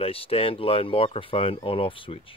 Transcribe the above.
A standalone microphone on-off switch.